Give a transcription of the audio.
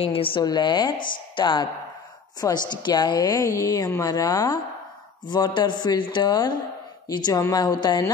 So let's start. First क्या है, ये हमारा वाटर फिल्टर। ये जो हमारा होता है ना।